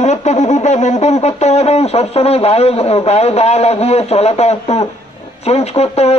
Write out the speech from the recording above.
দূরত্ব বিধিটা মেনটেন করতে হবে, সবসময় গায়ে গায়ে গা লাগিয়ে চলাটা একটু চেঞ্জ করতে হবে।